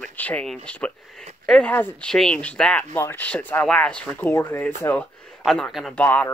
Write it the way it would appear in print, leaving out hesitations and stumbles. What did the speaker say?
Changed, but it hasn't changed that much since I last recorded it, so I'm not gonna bother.